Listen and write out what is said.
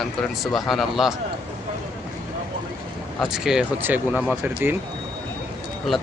করেন, সুবহানাল্লাহ। আজকে হচ্ছে গুনাহ মাফের দিন। আল্লাহ।